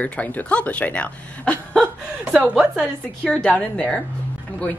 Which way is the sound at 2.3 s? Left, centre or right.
Centre.